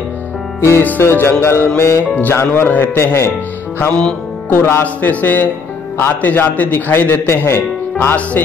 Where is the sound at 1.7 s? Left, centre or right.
Left.